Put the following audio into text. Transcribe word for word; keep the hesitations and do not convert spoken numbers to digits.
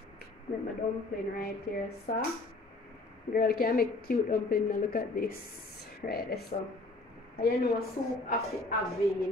Make my dumpling right here, so. Girl can make cute dumpling now. Look at this right there, so. And you know soup of the having.